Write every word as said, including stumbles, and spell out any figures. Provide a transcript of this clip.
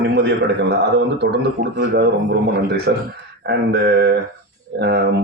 நிம்மதியோ கிடைக்கும்ல, அதை வந்து தொடர்ந்து கொடுத்ததுக்காக ரொம்ப ரொம்ப நன்றி சார். அண்டு.